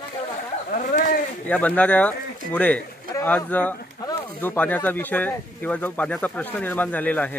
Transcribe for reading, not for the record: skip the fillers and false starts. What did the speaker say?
या बंधाऱ्यामुळे आज जो पाण्याचा विषय किंवा जो पाण्याचा प्रश्न निर्माण झालेला आहे.